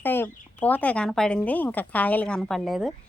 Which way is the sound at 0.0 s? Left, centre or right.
Centre.